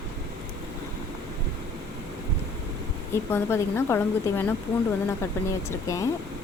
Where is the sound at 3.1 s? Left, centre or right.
Centre.